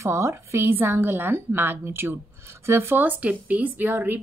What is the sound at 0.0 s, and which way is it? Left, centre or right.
A woman's voice, right.